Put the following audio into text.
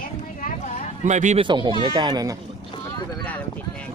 ทำไมพี่ไปส่งผมใกล้ๆนั้นน่ะ มันขึ้นไปไม่ได้แล้วมันติดแห้ง